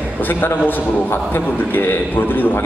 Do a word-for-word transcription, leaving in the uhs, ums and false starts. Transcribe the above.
또 색다른 모습으로 팬분들께 보여드리도록 하겠습니다.